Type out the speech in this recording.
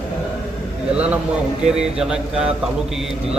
ಇದೆಲ್ಲ ನಮ್ಮ ಹುಕ್ಕೇರಿ ಜನಕ್ಕೆ, ತಾಲೂಕಿಗೆ, ಜಿಲ್ಲಾ.